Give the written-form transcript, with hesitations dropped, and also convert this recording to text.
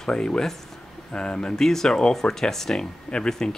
Play with. And these are all for testing. Everything.